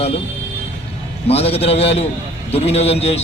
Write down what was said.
మాదక ద్రవ్యాలు దుర్వినియోగం.